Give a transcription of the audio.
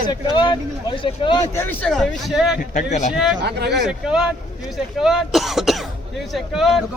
51, 2251, 2300, 2300, 2351, 2351, 2351.